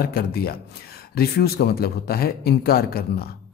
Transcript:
कर दिया। रिफ्यूज़ का मतलब होता है इनकार करना।